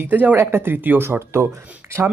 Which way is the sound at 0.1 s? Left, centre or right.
Right.